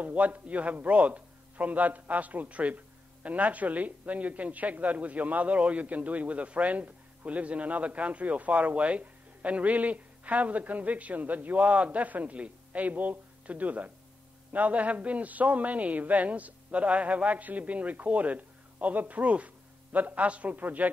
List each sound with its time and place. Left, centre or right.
0.0 s a woman's voice: right